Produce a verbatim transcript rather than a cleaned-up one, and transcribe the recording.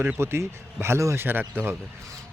প্রতি ভালোবাসা রাখতে হবে।